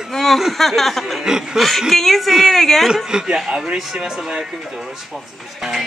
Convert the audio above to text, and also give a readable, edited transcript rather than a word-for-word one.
Can you say it again? Yeah, 炙り島そば薬味とおろしポン酢。